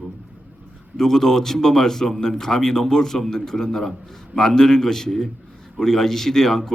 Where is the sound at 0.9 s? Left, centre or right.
Centre.